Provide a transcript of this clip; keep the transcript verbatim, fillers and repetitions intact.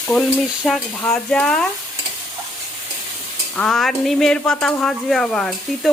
কলমির শাক ভাজা আর নিমের পাতা ভাজবে আবার তিতো।